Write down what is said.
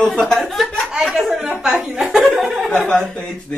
Fans. Hay que hacer una página. La fanpage de.